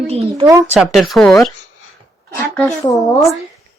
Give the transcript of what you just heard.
Into chapter 4. Chapter 4.